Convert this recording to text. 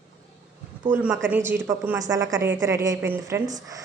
Pool makhani జీడిపప్పు masala curry అయితే ready అయిపోయింది ఫ్రెండ్స్.